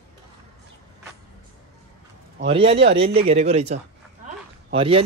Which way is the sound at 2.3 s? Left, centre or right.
Centre.